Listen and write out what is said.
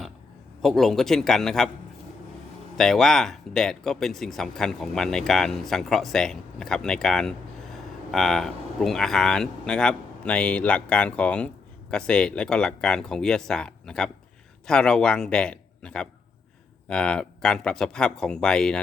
ฮกหลงก็เช่นกันนะครับ แต่ว่าแดดก็เป็นสิ่งสำคัญของมันในการสังเคราะห์แสงนะครับ ในการ ปรุงอาหารนะครับ ในหลักการของเกษตรและก็หลักการของวิทยาศาสตร์นะครับ ถ้าเราวางแดดนะครับ การปรับสภาพของใบนั้น